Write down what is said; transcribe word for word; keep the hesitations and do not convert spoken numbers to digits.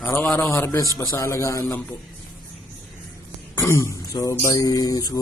Araw-araw harvest, basta alagaan lang po. So by siguro.